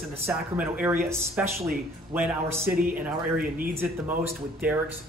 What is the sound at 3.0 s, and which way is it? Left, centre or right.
Speech, centre.